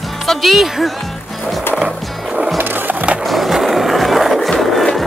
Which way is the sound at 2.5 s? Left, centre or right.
Right.